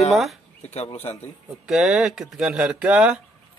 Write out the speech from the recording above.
5 30 cm. Oke, dengan harga.